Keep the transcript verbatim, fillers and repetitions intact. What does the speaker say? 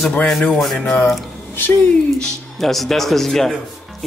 It's a brand new one, and uh, sheesh. That's that's because you got.